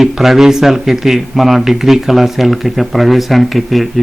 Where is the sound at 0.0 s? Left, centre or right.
Centre.